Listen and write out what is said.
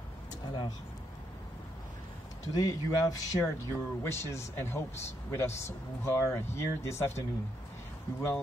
Alors, today you have shared your wishes and hopes with us who are here this afternoon. We want